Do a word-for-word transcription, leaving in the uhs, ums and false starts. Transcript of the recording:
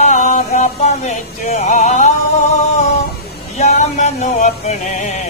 ख्वाबां विच आओ या मैनू अपने।